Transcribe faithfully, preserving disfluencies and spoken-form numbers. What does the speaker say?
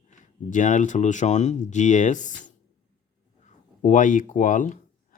General solution G S y equal.